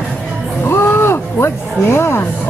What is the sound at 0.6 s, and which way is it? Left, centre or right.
Speech, left.